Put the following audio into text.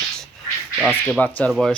তো আজকে বাচ্চার বয়স।